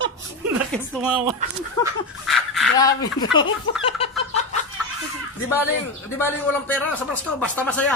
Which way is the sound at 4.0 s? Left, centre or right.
Centre.